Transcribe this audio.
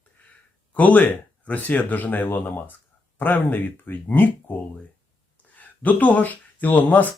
Коли Росія дожене Ілона Маска? Правильна відповідь: ніколи. До того ж, Ілон Маск.